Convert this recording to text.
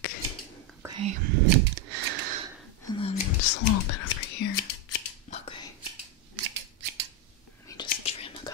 Okay. And then just a little bit over here. Okay. Let me just trim a